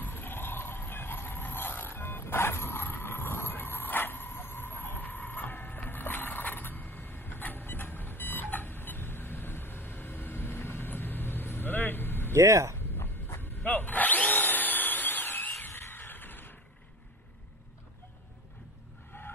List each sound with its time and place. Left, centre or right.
0.0 s vehicle: left
12.4 s speech: right
13.6 s drill: left
15.6 s a sound: left
19.1 s vehicle: left